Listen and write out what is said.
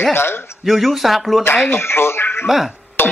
យូរយូរសាបខ្លួនឯងបាទ។